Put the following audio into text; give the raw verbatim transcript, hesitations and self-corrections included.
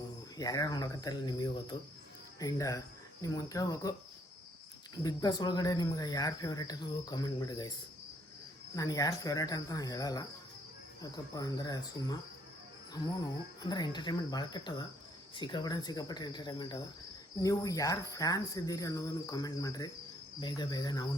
ಯಾರ್ಯಾರು ನೋಡಕತ್ತಾರಲ್ಲ ನಿಮಗೆ ಗೊತ್ತು. ಆ್ಯಂಡ್ ನಿಮ್ಗೊಂದು ಕೇಳ್ಬೇಕು, ಬಿಗ್ ಬಾಸ್ ಒಳಗಡೆ ನಿಮ್ಗೆ ಯಾರು ಫೇವ್ರೇಟ್ ಅನ್ನೋದು ಕಮೆಂಟ್ ಮಾಡಿ ಗೈಸ್. ನಾನು ಯಾರು ಫೇವ್ರೇಟ್ ಅಂತ ನಾನು ಹೇಳಲ್ಲ. ಯಾಕಪ್ಪ ಅಂದ್ರೆ ಸುಮ್ಮ ನಮ್ಮೂನು ಅಂದ್ರೆ ಎಂಟರ್ಟೈನ್ಮೆಂಟ್ ಭಾಳ ಕೆಟ್ಟದ, ಸಿಕ್ಕಾಪಟ್ಟೆ ಸಿಕ್ಕಾಪಟ್ಟೆ ಎಂಟರ್ಟೈನ್ಮೆಂಟ್ ಅದ. ನೀವು ಯಾರು ಫ್ಯಾನ್ಸ್ ಇದ್ದೀರಿ ಅನ್ನೋದನ್ನು ಕಮೆಂಟ್ ಮಾಡಿರಿ ಬೇಗ ಬೇಗ. ನಾವು.